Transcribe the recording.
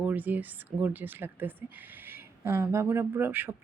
Gorgeous gorgeous লাগতেছে। বাবুর আব্বুরা সব।